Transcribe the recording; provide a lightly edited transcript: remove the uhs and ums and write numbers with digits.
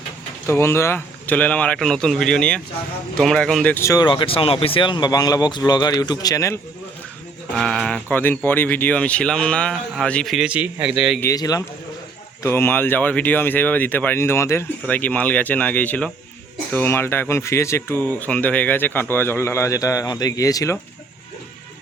তো বন্ধুরা, চলে এলাম আর একটা নতুন ভিডিও নিয়ে। তোমরা এখন দেখছো rocket sound official বা Bangla box blogger YouTube channel. কদিন পরই ভিডিও, আমি ছিলাম না, আজই ফিরেছি, এক জায়গায় গিয়েছিলাম। তো মাল যাওয়ার ভিডিও আমি সেইভাবে দিতে পারিনি তোমাদের, কোথায় কি মাল গেছে না গিয়েছিল। তো মালটা এখন ফিরেছে, একটু সন্ধে হয়ে গেছে, কাটোয়া জল ঢালা যেটা আমাদের গিয়েছিল।